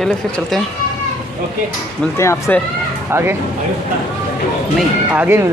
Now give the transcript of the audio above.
चलिए फिर चलते हैं, ओके, मिलते हैं आपसे आगे। नहीं आगे।